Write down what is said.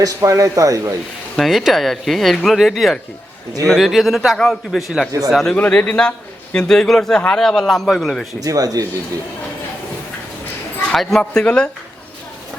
বেশ পায় নাই তাই ভাই। না, এটাই আর কি, এগুলো রেডি আর কি, এগুলো রেডি এর জন্য টাকাও একটু বেশি লাগতেছে। আর ওইগুলো রেডি না, কিন্তু এগুলোর চেয়ে হারে আবার লম্বা এগুলো বেশি। জি ভাই, জি জি জি। হাইট মাপতে গেলে।